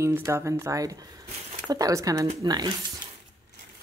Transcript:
Stuff inside. But that was kind of nice.